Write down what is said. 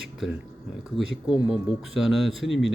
들 그것이 꼭 뭐 목사나 스님이나.